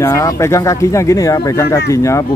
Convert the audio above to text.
Ya, pegang kakinya gini ya, pegang kakinya.